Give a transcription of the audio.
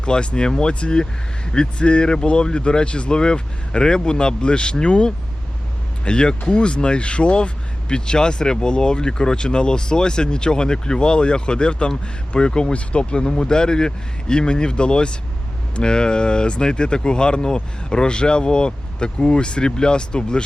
Класні емоції від цієї риболовлі. До речі, зловив рибу на блешню, яку знайшов під час риболовлі. Коротше, на лосося, нічого не клювало. Я ходив там по якомусь втопленому дереві, і мені вдалося знайти таку гарну рожево, таку сріблясту блешню.